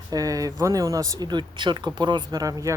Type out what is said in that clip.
Вони у нас ідуть чітко по розмірам, як.